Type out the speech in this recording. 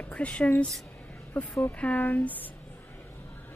Cushions for £4.